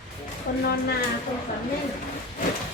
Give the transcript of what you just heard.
คนนอนนาคนฝันแม่น